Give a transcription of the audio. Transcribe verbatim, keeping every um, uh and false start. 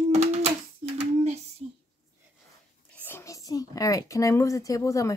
Messy, messy. Messy, messy. All right, can I move the table without my